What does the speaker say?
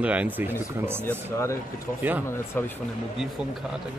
Einsicht. Du kannst. Und jetzt gerade getroffen und jetzt habe ich von der Mobilfunkkarte.